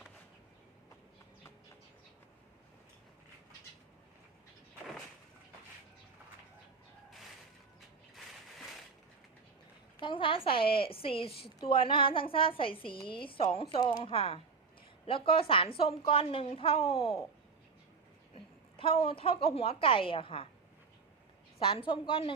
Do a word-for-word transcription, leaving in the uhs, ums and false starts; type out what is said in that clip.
ทั้งซ่าใส่สี่ตัวนะคะทั้งซ่าใส่สีสองซองค่ะ แล้วก็สารส้มก้อนหนึ่งเท่า เท่าเท่ากับหัวไก่อะค่ะ สารส้มก้อนหนึ่ง